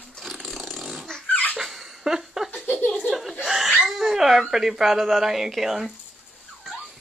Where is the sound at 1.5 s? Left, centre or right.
Centre.